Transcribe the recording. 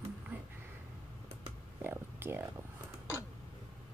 There we go.